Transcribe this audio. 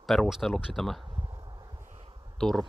Perustelluksi tämä.